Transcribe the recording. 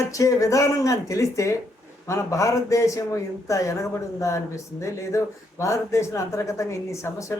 మార్చే విధానం కానీ తెలిస్తే మన భారతదేశం ఇంత వెనకబడి ఉందా అనిపిస్తుంది. లేదు భారతదేశంలో అంతర్గతంగా ఇన్ని సమస్యలు.